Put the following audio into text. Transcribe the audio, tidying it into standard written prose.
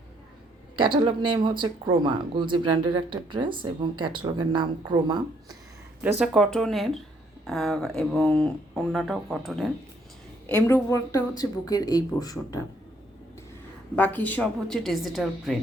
Catalogue name হচ্ছে Croma, গুলজি ব্র্যান্ডের একটা ড্রেস এবং ক্যাটালগের নাম ক্রোমা। ড্রেসটা কটনের এবং ওড়নাটাও কটনের। এমব্রো ওয়ার্কটা হচ্ছে বুকের এই পোর্শনটা, বাকি সব হচ্ছে ডিজিটাল প্রিন্ট।